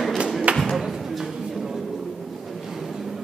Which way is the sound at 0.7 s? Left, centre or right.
Centre.